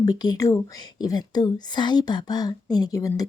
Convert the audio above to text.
ನಂಬಿಕೆ ಇಡು. ಇವತ್ತು ಸಾಯಿಬಾಬಾ ನಿನಗೆ ಒಂದು.